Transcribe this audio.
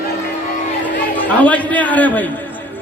आवाज नहीं आ रहा भाई.